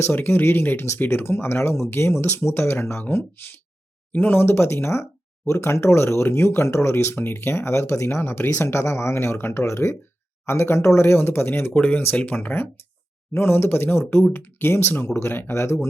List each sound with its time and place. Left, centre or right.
0.1 s speech: left
9.7 s speech: left
10.4 s speech: left
11.7 s speech: left